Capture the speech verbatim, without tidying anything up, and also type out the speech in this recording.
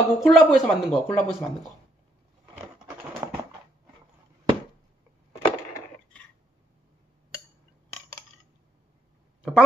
콜라보해서 만든 거야. 콜라보해서 만든 거.